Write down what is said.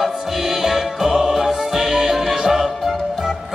Кости лежат.